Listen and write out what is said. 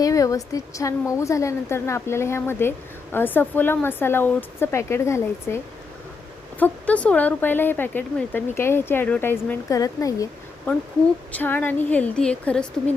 हे व्यवस्थित छान मऊ झाल्यानंतर ना आपल्याला ह्यामध्ये सफोला मसाला ओट्सचं पॅकेट घालायचं आहे. फक्त 16 रुपयाला हे पॅकेट मिळतं. मी काही ह्याची ॲडव्हर्टाइजमेंट करत नाही आहे, पण खूप छान आणि हेल्दी आहे खरंच. तुम्ही.